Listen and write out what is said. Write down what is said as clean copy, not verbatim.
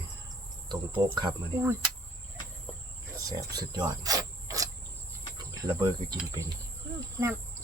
ตรงโป๊กครับมัน อุ้ย แซ่บสุดยอด ระเบิดก็กินเป็น น้ำ